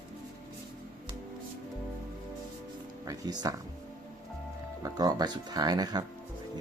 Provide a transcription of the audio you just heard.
ใบที่ 3 แล้วก็ใบสุดท้ายนะครับ